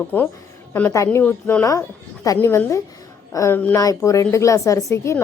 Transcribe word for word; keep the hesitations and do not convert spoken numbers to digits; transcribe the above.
இருக்கும். நம்ம தண்ணி ஊற்றினோன்னா தண்ணி வந்து நான் இப்போது ரெண்டு கிளாஸ் அரிசிக்கு.